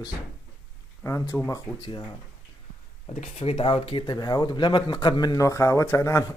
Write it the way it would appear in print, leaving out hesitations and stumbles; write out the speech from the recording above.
هانتوما خوتي، هذيك الفريت عاود كيطيب عاود بلا ما تنقب منه خاوات. أنا.